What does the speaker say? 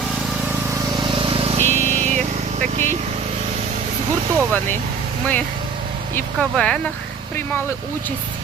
І такий згуртований. Ми і в КВНах приймали участь.